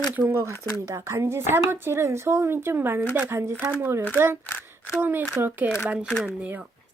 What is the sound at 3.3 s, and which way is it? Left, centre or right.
Speech, right.